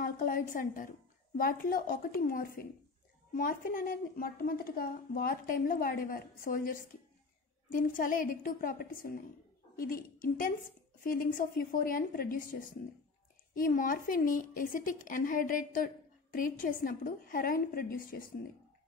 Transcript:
Alkaloids అంటారు. వాటిలో ఒకటి మార్ఫిన్. మార్ఫిన్ అనేది మొట్టమొదటిగా వార్ టైంలో వాడేవారు సోల్జర్స్కి. దీనికి చాలా ఎడిక్టివ్ ప్రాపర్టీస్ ఉన్నాయి. ఇది intense feelings of యుఫోరియాని produce చేస్తుంది. ఈ మార్ఫిన్ని ఎసిటిక్ ఎన్హైడ్రేట్తో ట్రీట్ చేసినప్పుడు హెరాయిన్ ప్రొడ్యూస్ చేస్తుంది.